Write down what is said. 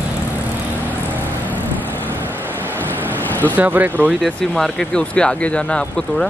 दोस्तों यहाँ पर एक रोहित एसी मार्केट के उसके आगे जाना है आपको थोड़ा।